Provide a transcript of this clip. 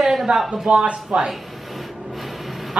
About the boss fight.